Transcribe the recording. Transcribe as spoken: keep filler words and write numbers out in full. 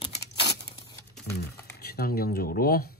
음, 친환경적으로.